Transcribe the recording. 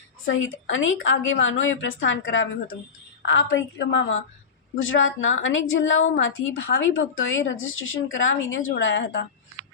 સહિત અનેક આગેવાનોએ પ્રસ્થાન કરાવ્યું હતું. આ પરિક્રમામાં ગુજરાતના અનેક જિલ્લાઓમાંથી ભાવિ ભક્તોએ રજીસ્ટ્રેશન કરાવીને જોડાયા હતા.